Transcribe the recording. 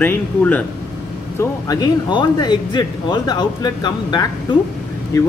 Drain cooler. So again all the exit, all the outlet come back to your